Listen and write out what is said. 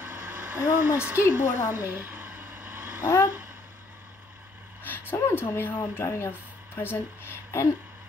I don't have my skateboard on me. Someone told me how I'm driving a present, and